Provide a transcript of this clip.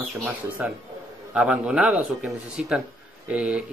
Que más están abandonadas o que necesitan.